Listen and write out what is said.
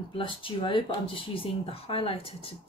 Blush Duo, but I'm just using the highlighter